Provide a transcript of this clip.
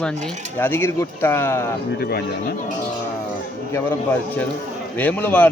యాదగిరిగుట్ట, ఇంకెవరబ్బా వచ్చారు? వేములవాడ.